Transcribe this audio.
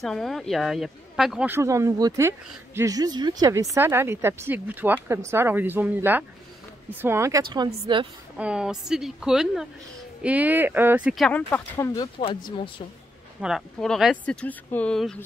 Il n'y a pas grand chose en nouveauté. J'ai juste vu qu'il y avait ça là, les tapis égouttoirs comme ça. Alors ils les ont mis là. Ils sont à 1,99 € en silicone. Et c'est 40 par 32 pour la dimension. Voilà, pour le reste, c'est tout ce que je vous